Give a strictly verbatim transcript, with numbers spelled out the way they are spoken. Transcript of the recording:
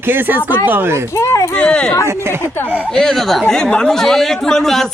খেয়ে শেষ করতে হবে। খেয়ে, হ্যাঁ, সবাই মিলে খেতে হবে। এ দাদা, এই মানুষ অনেক মানুষ।